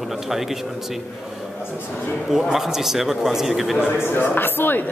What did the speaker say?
Teigig und sie machen sich selber quasi ihr Gewinde. Ach so.